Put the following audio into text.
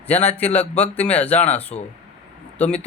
જેનાથી લગભગ તમે અજાણ હશો. તો મિત્રો.